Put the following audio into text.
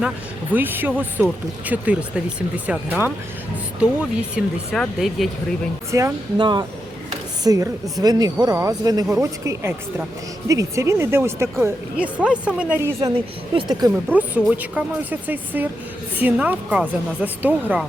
Вищого сорту 480 грам, 189 гривень. Це на сир Звенигора, Звенигородський екстра. Дивіться, він іде ось так і слайсами нарізаний, і ось такими брусочками ось оцей сир. Ціна вказана за 100 грам.